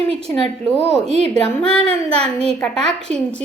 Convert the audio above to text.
ఇచ్చినట్లు ఈ బ్రహ్మానందాన్ని కటాక్షించి.